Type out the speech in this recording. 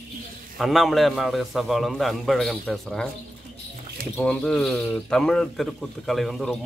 அண்ணாமலையார் நாடக சபாவிலேருந்து அன்பழகன் பேசுகிறேன். இப்போ வந்து தமிழர் தெருக்கூத்து கலை வந்து ரொம்ப